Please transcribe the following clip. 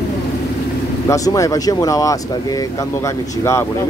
Casumai facemu una vasca che quannu camiu ci capunu,